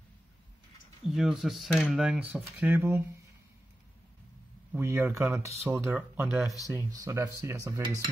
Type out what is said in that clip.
Use the same length of cable. We are gonna solder on the FC, so the FC has a very